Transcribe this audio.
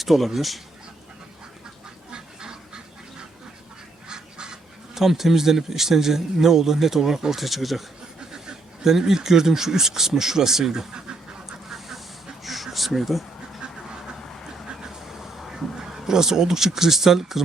De olabilir. Tam temizlenip işlenince ne oldu net olarak ortaya çıkacak. Benim ilk gördüğüm şu üst kısmı şurasıydı. Şu kısmıydı. Burası oldukça kristal kırmızı.